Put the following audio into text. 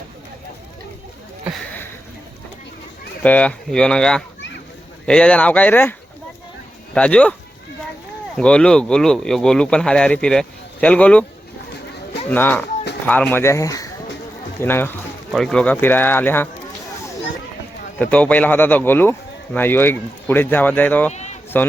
तर यो ना का, हे याचं नाव काय रे? राजू, गोलू, गोलू. यो गोलू पण हारे हारे फिरे. चल गोलू ना, फार मजा आहे. तिना कोळीक लोक फिरायला आले. हा, तर तो पहिला होता तो गोलू ना, यो एक पुढे जावत जाय तो. सोनू.